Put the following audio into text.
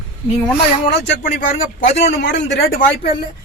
நீங்கள் ஒன்றா எங்கே வேணாலும் செக் பண்ணி பாருங்க. 11 மாடல் இந்த ரேட்டு வாய்ப்பே இல்லை.